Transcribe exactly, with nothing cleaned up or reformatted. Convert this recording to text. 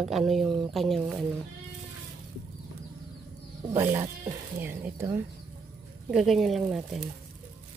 Ano yung kanyang ano balat. Ayan, ito. Gaganyan lang natin.